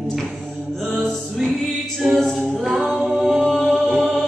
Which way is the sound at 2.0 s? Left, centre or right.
Centre.